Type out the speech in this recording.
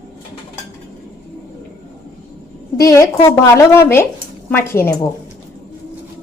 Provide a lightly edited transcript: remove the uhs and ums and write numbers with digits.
দিয়ে খুব ভালোভাবে মাখিয়ে নেব।